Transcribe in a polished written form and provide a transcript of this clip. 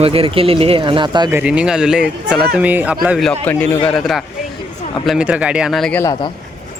वगैरे केलेली आहे आणि आता घरी निघालेलो आहे. चला, तुम्ही आपला व्लॉग कंटिन्यू करत राहा. आपला मित्र गाडी आणायला गेला आता.